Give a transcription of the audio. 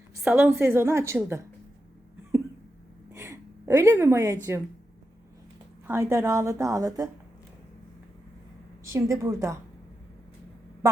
Salon sezonu açıldı. Öyle mi Mayacığım? Haydar ağladı ağladı. Şimdi burada.